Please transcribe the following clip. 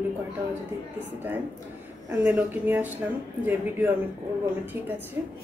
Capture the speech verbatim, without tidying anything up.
কয়টা বাজে দেখতেছি time, and then ওকে নিয়ে আসলাম যে ভিডিও আমি করবো, আমি ঠিক আছে।